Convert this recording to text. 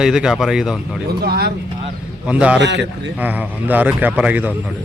ಇದಕ್ಕೆ ವ್ಯಾಪಾರ ಆಗಿದೆ ಅಂತ ನೋಡಿ. 1.6ಕ್ಕೆ. ಹಾಂ, 1.6ಕ್ಕೆ ವ್ಯಾಪಾರ ಆಗಿದೆ ಅಂತ ನೋಡಿ.